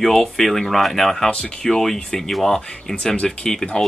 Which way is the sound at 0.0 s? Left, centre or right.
Centre.